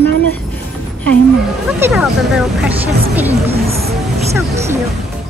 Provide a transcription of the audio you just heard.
Mama. Hi, Mama. Look at all the little precious babies. They're so cute.